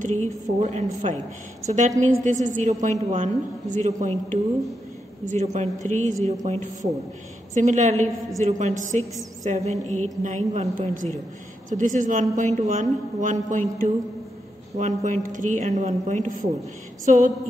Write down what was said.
3, 4 and 5. So that means this is 0.1, 0.2, 0.3, 0.4. Similarly 0.6, 7, 8, 9, 1.0. So this is 1.1, 1.2, 1.3 and 1.4. So